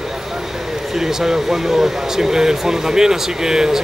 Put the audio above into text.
Quiere que salga jugando siempre desde el fondo también, así que.